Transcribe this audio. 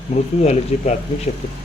मृत्यू झाल्याची प्राथमिक शक्यता.